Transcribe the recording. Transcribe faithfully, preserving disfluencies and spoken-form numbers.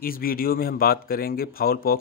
इस वीडियो में हम बात करेंगे फाउल पॉक्स।